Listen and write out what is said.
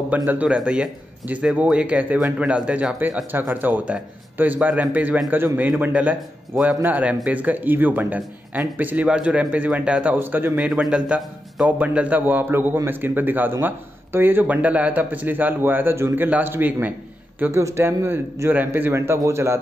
Bundle तो रहता ही है, जिसे वो एक ऐसे इवेंट में डालते हैं जहाँ पे अच्छा खर्चा होता है। तो इस बार रैम्पेज इवेंट का जो मेन बंडल है वो है अपना रैम्पेज का EVO bundle. And पिछली बार जो रैम्पेज इवेंट आया था उसका जो मेन बंडल था, टॉप बंडल था, वो आप लोगों को मैं स्क्रीन पर दिखा दूंगा। तो ये जो बंडल आया था पिछले साल वो आया था जून के लास्ट वीक में, क्योंकि उस टाइम जो रैम्पेज इवेंट था वो चला।